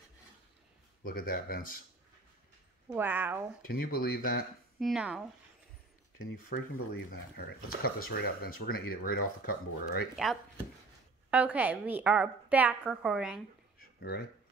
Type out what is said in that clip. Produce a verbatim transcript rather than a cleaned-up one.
Look at that, Vince. Wow. Can you believe that? No. Can you freaking believe that? All right, let's cut this right up, Vince. We're gonna eat it right off the cutting board, all right? Yep. Okay, we are back recording. You ready?